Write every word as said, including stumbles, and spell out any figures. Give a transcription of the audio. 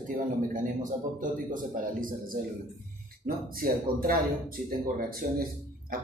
Activan los mecanismos apoptóticos, se paraliza la célula, ¿no? Si al contrario, si tengo reacciones.